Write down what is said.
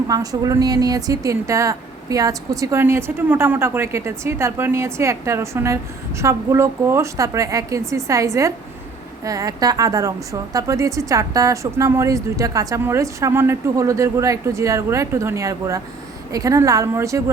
মাংসগুলো নিয়ে নিয়েছি, 3টা পেঁয়াজ কুচি করে নিয়েছি, একটু মোটা মোটা করে কেটেছি। তারপরে নিয়েছি একটা রসুনের সবগুলো কোষ, তারপরে 1 ইঞ্চি সাইজের একটা আদার অংশ। তারপরে দিয়েছি 4টা শুকনা মরিচ, 2টা কাঁচা মরিচ, সামান্য একটু হলুদের গুঁড়া, একটু জিরার গুঁড়া, একটু ধনিয়ার গুঁড়া। এখানে লাল মরিচের গুঁড়া।